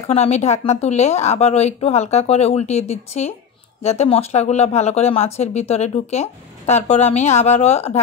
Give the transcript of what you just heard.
এখন আমি ঢাকনা তুলে আবারও একটু হালকা করে উল্টিয়ে দিচ্ছি, যাতে মশলাগুলো ভালো করে মাছের ভিতরে ঢুকে। তারপর আমি আবারও